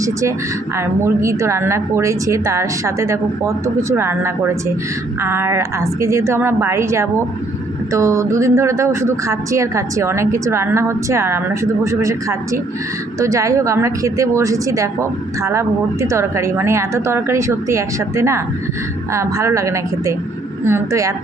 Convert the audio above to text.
এসেছে আর মুরগি তো রান্না করেছে, তার সাথে দেখো কত কিছু রান্না করেছে। আর আজকে যেহেতু আমরা বাড়ি যাব, তো দুদিন ধরে তো শুধু খাচ্ছি আর খাচ্ছি, অনেক কিছু রান্না হচ্ছে আর আমরা শুধু বসে বসে খাচ্ছি। তো যাই হোক, আমরা খেতে বসেছি, দেখো থালা ভর্তি তরকারি, মানে এত তরকারি সত্যি একসাথে না ভালো লাগে না খেতে। তো এত।